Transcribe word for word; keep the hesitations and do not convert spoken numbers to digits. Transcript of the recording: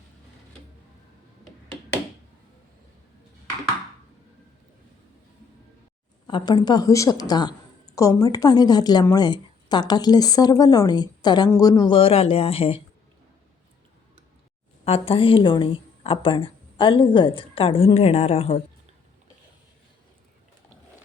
आपण पाहू शकता, कोमट पाणी घातल्यामुळे ताकातले सर्व लोणी तरंगून वर आले आहे. आता हे लोणी आपण अलगद काढून घेणार आहोत.